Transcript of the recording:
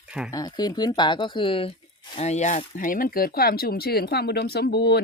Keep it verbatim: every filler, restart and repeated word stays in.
ค่ะ อ่าคืนพื้นป่าก็คืออ่าอยากให้มันเกิดความชุ่มชื่น ความอุดมสมบูรณ์